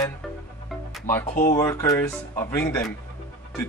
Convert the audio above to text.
My co-workers, I bring them to